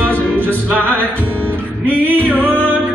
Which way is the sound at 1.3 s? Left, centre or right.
Centre.